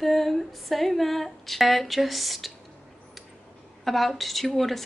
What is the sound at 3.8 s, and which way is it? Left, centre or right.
A woman's voice, centre.